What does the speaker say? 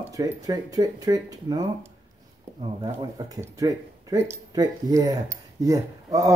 Straight, straight, straight, straight. No. Oh, that way. Okay, straight, straight, straight. Yeah, yeah. Oh.